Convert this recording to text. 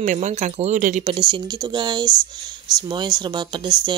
Memang kangkungnya udah dipedesin gitu guys. Semuanya serba pedes deh.